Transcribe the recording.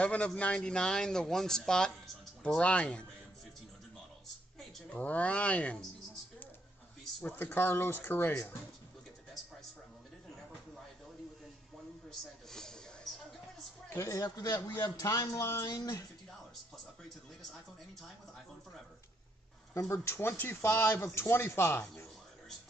7 of 99, the one spot, Brian. Brian with the Carlos Correa. Okay, after that we have Timeline number 25 of 25.